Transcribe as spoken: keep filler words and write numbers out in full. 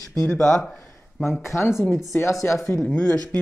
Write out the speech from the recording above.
Spielbar. Man kann sie mit sehr, sehr viel Mühe spielen.